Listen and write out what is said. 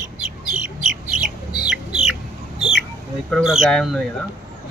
ఇక్కడ కూడా గాయం ఉన్నది కదా.